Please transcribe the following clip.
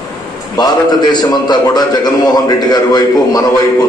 భారతదేశమంతా కూడా జగన్మోహన్ రెడ్డి గారి వైపు, మన వైపు.